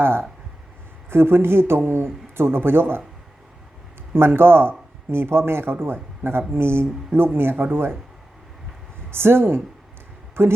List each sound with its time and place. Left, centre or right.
0.0 s speech: right
4.1 s speech: right
9.0 s speech: right